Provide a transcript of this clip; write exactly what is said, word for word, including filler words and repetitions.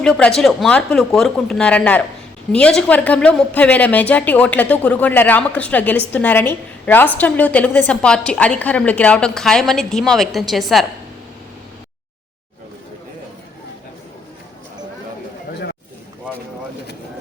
ప్రజలు మార్పులు కోరుకుంటున్నారన్నారు. నియోజకవర్గంలో ముప్పై వేల మెజార్టీ ఓట్లతో కురుగొండ్ల రామకృష్ణ గెలుస్తున్నారని, రాష్ట్రంలో తెలుగుదేశం పార్టీ అధికారంలోకి రావడం ఖాయమని ధీమా వ్యక్తం చేశారు.